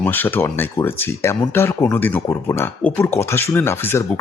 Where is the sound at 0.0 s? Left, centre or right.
Centre.